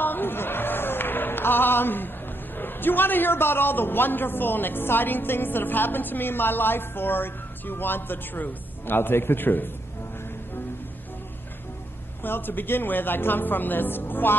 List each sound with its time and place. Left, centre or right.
0.0 s speech: left
12.2 s a man's voice: left